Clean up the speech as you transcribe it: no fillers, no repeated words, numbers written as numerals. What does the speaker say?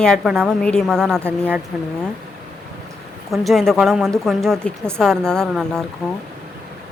Add பண்ணாமல் மீடியமாக தான் நான் தண்ணி ஆட் பண்ணுவேன். கொஞ்சம் இந்த குழம்பு வந்து கொஞ்சம் திக்னஸாக இருந்தால் தான் நல்லாயிருக்கும்.